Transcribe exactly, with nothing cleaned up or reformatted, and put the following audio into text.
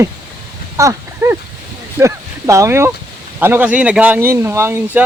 Ah! Dami oh. Ano kasi naghangin, humangin siya.